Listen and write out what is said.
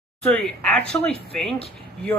So you actually think you're